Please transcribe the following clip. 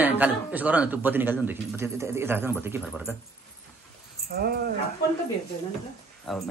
कालो यसो गर न, त्यो बत्ती निकाल्नु नि, बत्ती यता राख्नु न, बत्ती के फरक पर्छ त? पनि त भेट्दैन नि त। अब।